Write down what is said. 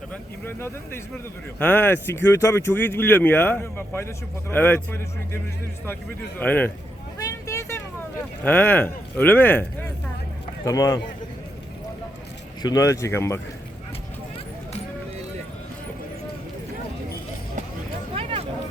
Ben İmren'in adını da İzmir'de duruyorum. Ha, sizin köyü tabii çok iyi biliyorum ya. Biliyorum ben paylaşıyorum, fotoğrafları paylaşıyorum. Demirci'de biz takip ediyoruz. Aynen. Bu benim teyzemin oğlu. Ha, öyle mi? Evet abi. Tamam. Şunları da çeken bak.